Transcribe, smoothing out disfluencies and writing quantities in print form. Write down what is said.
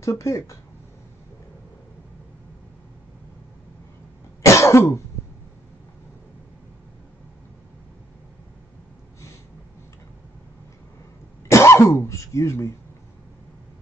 To pick. Excuse me.